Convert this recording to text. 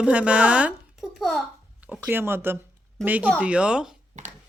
Hemen. Pupo. Okuyamadım. Maggie diyor.